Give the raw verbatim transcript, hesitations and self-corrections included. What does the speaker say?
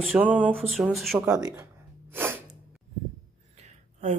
Funciona ou não funciona essa chocadeira. Aí.